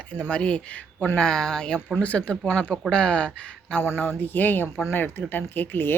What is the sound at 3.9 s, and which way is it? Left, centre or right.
Speech, left.